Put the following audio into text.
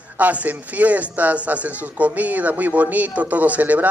Hacen fiestas, hacen sus comidas, muy bonito, todo celebrando.